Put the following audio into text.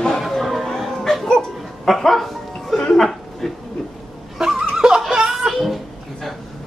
See?